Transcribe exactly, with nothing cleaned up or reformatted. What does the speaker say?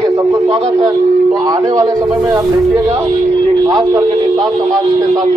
सबको स्वागत है। तो आने वाले समय में आप देखिएगा कि खास करके निषाद समाज के साथ।